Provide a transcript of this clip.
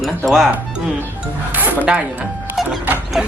นะ แต่ว่า ก็ได้อยู่นะ